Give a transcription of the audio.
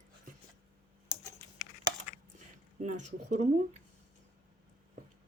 Нашу хурму.